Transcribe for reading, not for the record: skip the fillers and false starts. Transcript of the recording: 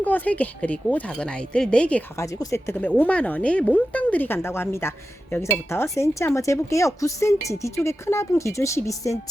거 3개, 그리고 작은 아이들 4개 가가지고 세트 금액 5만원에 몽땅들이 간다고 합니다. 여기서부터 센치 한번 재볼게요. 9cm, 뒤쪽에 큰 화분 기준 12cm.